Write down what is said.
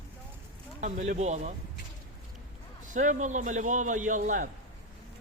Мелібоба. Символом Львова є лев.